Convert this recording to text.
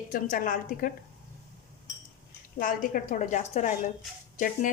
एक चमचा लाल तिखट. लाल तिखट थोडं जास्त राहिलं. चटणी.